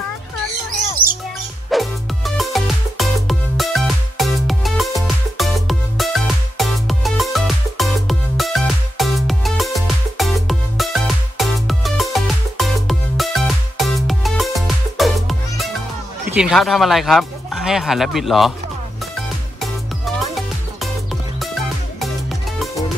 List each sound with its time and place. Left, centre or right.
1.0 s music: centre
1.7 s music: centre
16.3 s speech: centre